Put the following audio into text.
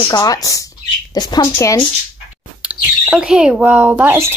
Got this pumpkin. Okay, well, that is